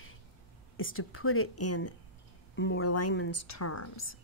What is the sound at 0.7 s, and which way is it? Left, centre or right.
Speech, left.